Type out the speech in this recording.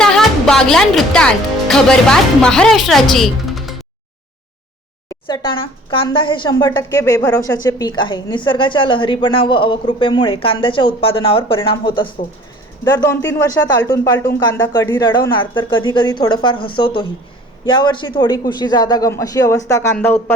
आहात बागलाण वृत्तांत, खबरबात महाराष्ट्राची. सटाणा. कांदा हे 100% बेभरवशाचे पीक आहे. निसर्गाच्या लहरीपणा व अवकृपेमुळे कांद्याच्या उत्पादनावर परिणाम होत असतो. दर 2-3 वर्षात आलटून पालटून कांदा कधी रडवणार तर कधी कधी थोडंफार हसवतोही. यावर्षी थोडी खुशी जादा गम अशी अवस्था कांदा उत्पादक.